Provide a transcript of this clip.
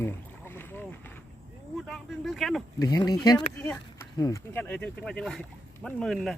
โอ้ ดึง ดึงแขน ดึงแขน ดึงแขน มันจี ดึงแขน เออ จึงไว้ จึงไว้ มันมื่นนะ